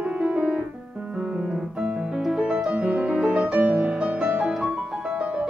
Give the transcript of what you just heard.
(no speech)